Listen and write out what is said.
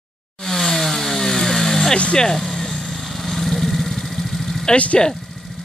Ještě. Ještě.